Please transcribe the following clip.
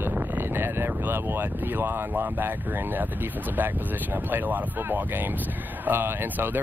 At every level, at D-line, linebacker, and at the defensive back position. I played a lot of football games, and so they're